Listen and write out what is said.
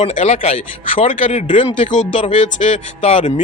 এলাকায় সরকারি ড্রেন থেকে উদ্ধার হয়েছে তার।